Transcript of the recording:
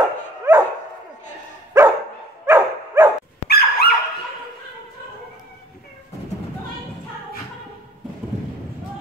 (no speech)